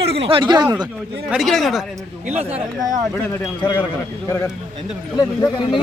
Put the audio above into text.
അടിക്കണം ഇങ്ങോട്ട്, അടിക്കണം ഇങ്ങോട്ട്. ഇല്ല സാറേ.